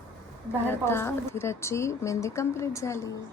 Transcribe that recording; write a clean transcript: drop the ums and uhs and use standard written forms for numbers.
बाहेर पाऊस. आता धीरजची मेहंदी कंप्लीट झाली.